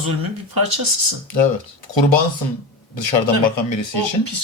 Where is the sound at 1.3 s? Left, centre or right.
Left.